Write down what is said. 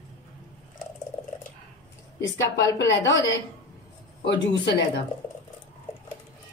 इसका पल्प अलहदा हो जाए और जूस अलहदा।